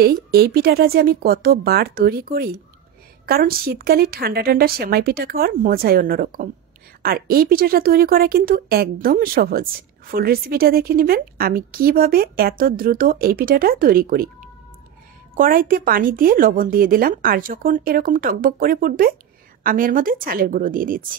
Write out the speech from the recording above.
এই পিঠাটা যে আমি কতবার তৈরি করি, কারণ শীতকালে ঠান্ডা ঠান্ডা সেমাই পিঠা খাওয়ার মজাই অন্যরকম। আর এই পিঠাটা তৈরি করা কিন্তু একদম সহজ। ফুল রেসিপিটা দেখে নেবেন আমি কিভাবে এত দ্রুত এই পিঠাটা তৈরি করি। কড়াইতে পানি দিয়ে লবণ দিয়ে দিলাম, আর যখন এরকম টকবক করে ফুটবে আমি এর মধ্যে চালের গুঁড়ো দিয়ে দিচ্ছি।